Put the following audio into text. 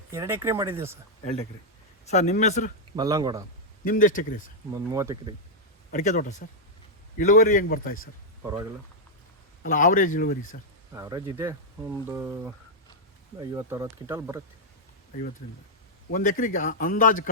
2 ಎಕರೆ ಮಾಡಿದ್ದೀವಿ ಸರ್. 2 ಎಕರೆ. ಸರ್, ನಿಮ್ಮ ಹೆಸರು? ಮಲ್ಲಂಗೌಡ. ನಿಮ್ದು ಎಷ್ಟು ಎಕರೆ ಸರ್? ಒಂದು 30 ಎಕರೆ. ಅಡಿಕೆ ತೋಟ ಸರ್. ಇಳುವರಿ ಹೆಂಗೆ ಬರ್ತಾಯಿ ಸರ್? ಪರವಾಗಿಲ್ಲ. ಅಲ್ಲ, ಆವ್ರೇಜ್ ಇಳುವರಿ ಸರ್? ಆವ್ರೇಜ್ ಇದೆ, ಒಂದು 50-60 ಕ್ವಿಂಟಲ್ ಬರುತ್ತೆ. 50ರಿಂದ ಒಂದು ಎಕರೆಗೆ ಅಂದಾಜು.